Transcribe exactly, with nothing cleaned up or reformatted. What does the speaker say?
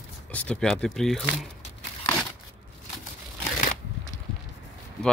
сто п'ятий приїхав.